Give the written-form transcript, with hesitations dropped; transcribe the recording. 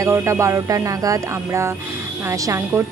11টা 12টা নাগাদ আমরা স্নান করতে।